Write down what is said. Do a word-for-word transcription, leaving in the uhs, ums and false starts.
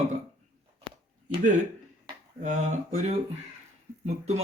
നോക്കാം. ഇത് ആ, ഒരു മുത്തു.